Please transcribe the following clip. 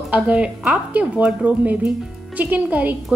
अगर आपके वार्डरोब में भी चिकनकारी।